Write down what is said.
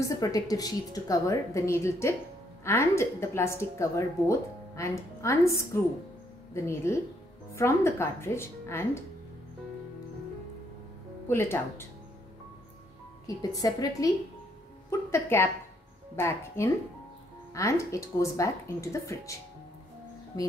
Use the protective sheath to cover the needle tip and the plastic cover both and unscrew the needle from the cartridge and pull it out. Keep it separately, put the cap back in and it goes back into the fridge.